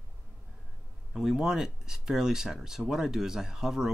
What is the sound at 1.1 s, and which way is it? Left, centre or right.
Speech, centre.